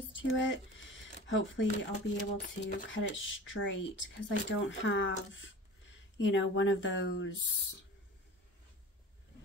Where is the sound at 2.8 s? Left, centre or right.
Left.